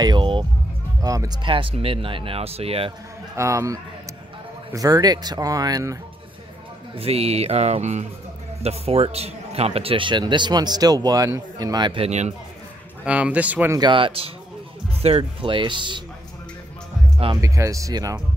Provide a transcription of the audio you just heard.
It's past midnight now, so yeah. Verdict on the fort competition. This one still won, in my opinion. This one got third place, because, you know,